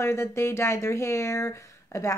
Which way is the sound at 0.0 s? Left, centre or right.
Left.